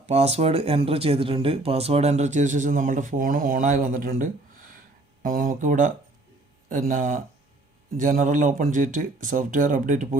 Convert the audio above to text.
Password enter ചെയ്തിട്ടുണ്ട്. Password enter ചെയ്ത ശേഷം നമ്മളുടെ ഫോൺ ഓണായി വന്നിട്ടുണ്ട്. അപ്പോൾ നമുക്കിവിടെ പിന്നെ ജനറൽ ഓപ്പൺ ചെയ്തിട്ട് സോഫ്റ്റ്വെയർ അപ്ഡേറ്റ് പോയി.